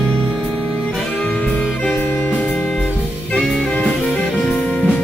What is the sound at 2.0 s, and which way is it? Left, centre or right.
Music, left.